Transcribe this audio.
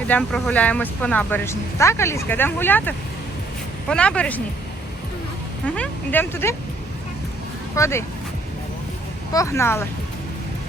Йдемо прогуляємось по набережній. Так, Аліска, йдемо гуляти? По набережній? Угу. Йдемо туди? Ходи. Погнали.